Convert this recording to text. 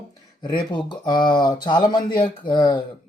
రేపు చాలామంది.